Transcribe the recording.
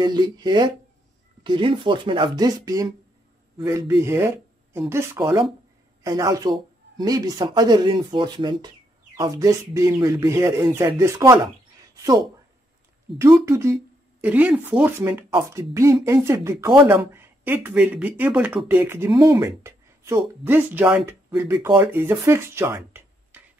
Here the reinforcement of this beam will be here in this column, and also maybe some other reinforcement of this beam will be here inside this column. So due to the reinforcement of the beam inside the column, it will be able to take the moment. So this joint will be called as a fixed joint.